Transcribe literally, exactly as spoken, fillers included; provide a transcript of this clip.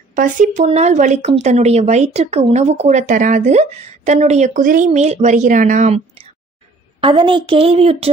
பசி புண்ணால் வலிக்கும் தன்னுடைய வயிற்றுக்கு உணவு கூட தராது தன்னுடைய குதிரை மேல் வருகிறானாம். அதனை கேள்வியுற்று.